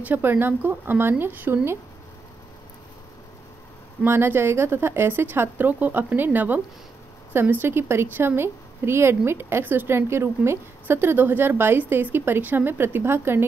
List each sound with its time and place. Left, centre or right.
0.0 s a woman's voice: right
4.0 s a woman's voice: right